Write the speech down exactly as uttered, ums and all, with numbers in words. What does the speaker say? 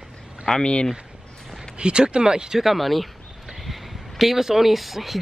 I mean, He took the money. He took our money. Gave us only. He